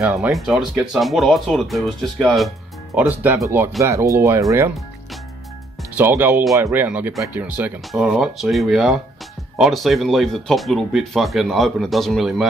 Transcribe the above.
You know what I mean? So I'll just get some. What I sort of do is just go, I just dab it like that all the way around. So I'll go all the way around and I'll get back to you in a second. Alright, so here we are. I'll just even leave the top little bit fucking open, it doesn't really matter.